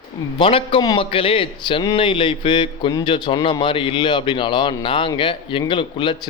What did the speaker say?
வணக்கம் மக்களே. சென்னை லைஃபு கொஞ்சம் சொன்ன மாதிரி இல்லை அப்படின்னாலும் நாங்கள் எங்களுக்குள்ள.